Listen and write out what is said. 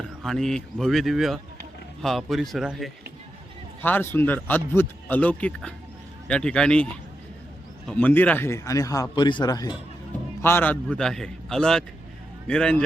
आणि भव्य दिव्य हा परिसर आहे. फार सुंदर, अद्भुत, अलौकिक या ठिकाणी मंदिर आहे आणि हा परिसर आहे, फार अद्भुत आहे. अलख निरंजन.